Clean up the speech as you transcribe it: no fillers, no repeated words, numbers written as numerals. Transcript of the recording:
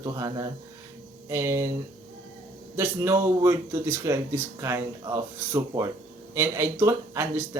Katotohanan, and there's no word to describe this kind of support. And I don't understand.